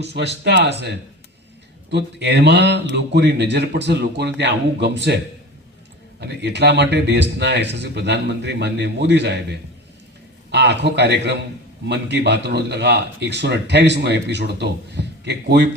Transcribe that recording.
સ્વચ્છતા હશે તો એમાં લોકોની નજર પડશે, લોકોને ત્યાં આવવું ગમશે. અને એટલા માટે દેશના યશસ્વી પ્રધાનમંત્રી માનનીય મોદી સાહેબે આ આખો કાર્યક્રમ મન કી બાતનો આ 128મો એપિસોડ હતો કે કોઈ.